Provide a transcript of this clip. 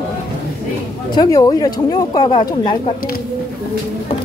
저기 오히려 종려과가 좀 나을 것 같아.